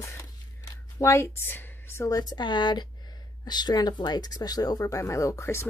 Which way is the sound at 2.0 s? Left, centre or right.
Left.